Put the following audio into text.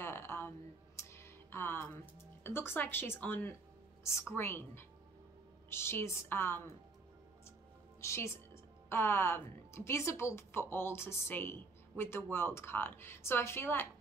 It looks like she's on screen. She's visible for all to see with the World card. So I feel like